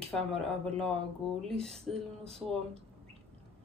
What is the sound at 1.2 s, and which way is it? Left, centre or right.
Speech, centre.